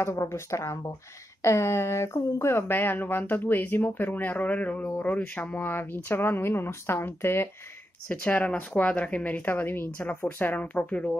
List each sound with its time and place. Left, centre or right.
0.0 s speech: left
5.7 s speech: left
8.1 s speech: left
9.5 s speech: left